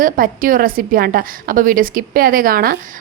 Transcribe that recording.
പറ്റിയ ഒരു റെസിപ്പിയാണ് കേട്ടോ. അപ്പോൾ വീഡിയോ സ്കിപ്പ് ചെയ്യാതെ കാണാം.